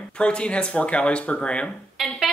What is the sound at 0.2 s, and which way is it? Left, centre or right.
Speech, left.